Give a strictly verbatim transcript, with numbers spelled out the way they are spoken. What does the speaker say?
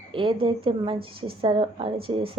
ఏదైతే మంచి చేస్తారో అది చేస్తారు.